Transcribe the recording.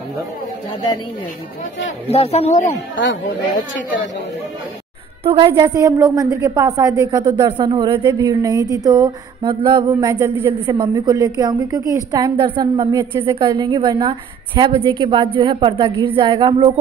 ज्यादा नहीं है अभी तो। दर्शन हो रहे हैं? हाँ हो रहे हैं, अच्छी तरह से हो रहे हैं। तो गाइस जैसे ही हम लोग मंदिर के पास आए देखा तो दर्शन हो रहे थे, भीड़ नहीं थी। तो मतलब मैं जल्दी जल्दी से मम्मी को लेके आऊँगी क्योंकि इस टाइम दर्शन मम्मी अच्छे से कर लेंगे, वरना 6 बजे के बाद जो है पर्दा गिर जाएगा। हम लोग को।